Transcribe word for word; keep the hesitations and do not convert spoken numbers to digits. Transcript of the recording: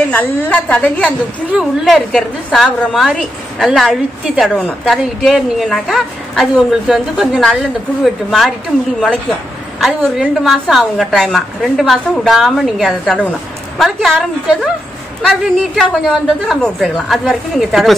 நல்லா தடவி அந்த புழு உள்ளே இருக்கிறது சாப்பிட்ற மாதிரி நல்லா அழுத்தி தடவணும். தடவிக்கிட்டே இருந்தீங்கன்னாக்கா அது உங்களுக்கு வந்து கொஞ்சம் நல்லா இந்த புழு வெட்டு மாறிட்டு முடி முளைக்கும். அது ஒரு ரெண்டு மாதம் ஆகும் கட்டாயமாக. ரெண்டு மாதம் விடாமல் நீங்கள் அதை தடவணும். முளைக்க ஆரம்பித்ததும் மறுபடியும் நீட்டாக கொஞ்சம் வந்ததும் நம்ம விட்டுக்கலாம். அது வரைக்கும் நீங்கள் தடவ.